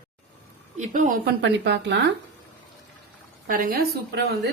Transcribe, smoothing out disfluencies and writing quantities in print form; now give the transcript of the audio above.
இப்போ ஓபன் பண்ணி பார்க்கலாம். பாருங்க, சூப்பரா வந்து